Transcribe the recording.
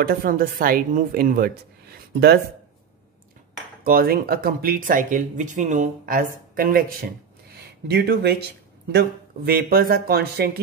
Water from the side move inwards, thus causing a complete cycle which we know as convection, due to which the vapors are constantly